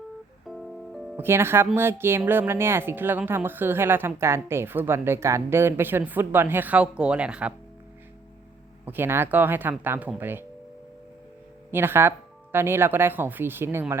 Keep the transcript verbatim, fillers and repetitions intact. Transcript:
โอเคนะครับ เมื่อเกมเริ่มแล้วเนี่ย สิ่งที่เราต้องทำก็คือให้เราทำการเตะฟุตบอลโดยการเดินไปชนฟุตบอลให้เข้าโกลแหละนะครับ โอเคนะ ก็ให้ทำตามผมไปเลย นี่นะครับ ตอนนี้เราก็ได้ของฟรีชิ้นหนึ่งมา